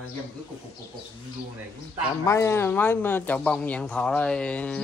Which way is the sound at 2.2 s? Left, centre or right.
Centre.